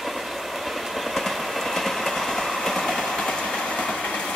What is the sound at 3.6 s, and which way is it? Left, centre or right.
Train, left.